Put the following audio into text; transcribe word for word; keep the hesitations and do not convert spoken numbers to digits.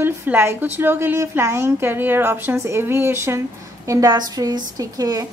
Fly, कुछ लोगों के लिए flying career options, aviation industries, ठीक है।